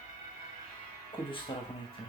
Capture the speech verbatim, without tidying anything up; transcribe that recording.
Kudüs tarafına gittim.